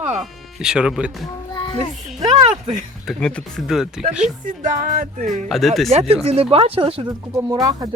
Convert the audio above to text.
І що робити? Не сідати! Так ми тут сиділи тільки Та не що. сідати! А де ти сиділа? Я тоді не бачила, що тут купа мураха.